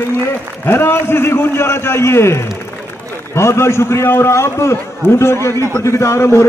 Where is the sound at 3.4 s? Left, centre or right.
Left.